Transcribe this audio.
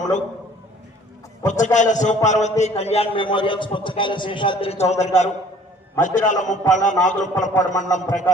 పుచ్చకాయల Shivaparvati Kalyan memorials పుచ్చకాయల Seshadri Chowdary గారు, మద్దిరాల ముప్పాళ్ళ, నాగులుప్పలపాడు మండలం, ప్రకాశం.